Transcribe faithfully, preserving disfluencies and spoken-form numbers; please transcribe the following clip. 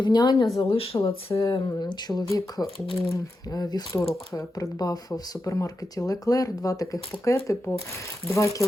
Рівняння залишила це м, чоловік у е, вівторок придбав в супермаркеті Леклер два таких пакети по два.